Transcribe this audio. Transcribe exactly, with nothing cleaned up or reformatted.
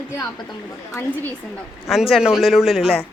നാൽപ്പത്തൊമ്പത്, അഞ്ച് പീസ് ഉണ്ടാവും. അഞ്ചെണ്ണം ഉള്ളിലുള്ളിലല്ലേ?